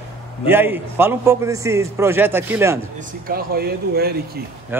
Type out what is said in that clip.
Não. E aí, fala um pouco desse projeto aqui, Leandro. Esse carro aí é do Eric.